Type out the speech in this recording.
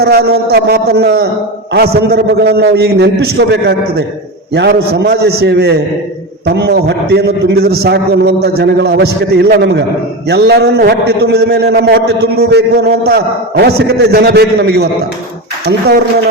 ಅನ್ನುವಂಥ ಮಾತನ್ನ, ಆ ಸಂದರ್ಭಗಳನ್ನು ನಾವು ಈಗ ನೆನಪಿಸ್ಕೋಬೇಕಾಗ್ತದೆ. ಯಾರು ಸಮಾಜ ಸೇವೆ ತಮ್ಮ ಹೊಟ್ಟೆಯನ್ನು ತುಂಬಿದ್ರೆ ಸಾಕು ಅನ್ನುವಂಥ ಜನಗಳ ಅವಶ್ಯಕತೆ ಇಲ್ಲ ನಮ್ಗೆ. ಎಲ್ಲರನ್ನು ಹೊಟ್ಟೆ ತುಂಬಿದ ಮೇಲೆ ನಮ್ಮ ಹೊಟ್ಟೆ ತುಂಬಬೇಕು ಅನ್ನುವಂಥ ಅವಶ್ಯಕತೆ ಜನ ಬೇಕು ನಮಗೆ ಇವತ್ತ. ಅಂಥವ್ರನ್ನ.